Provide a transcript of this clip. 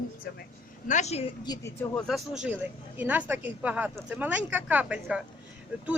Наші діти цього заслужили, і нас таких багато. Це маленька капелька. Тут.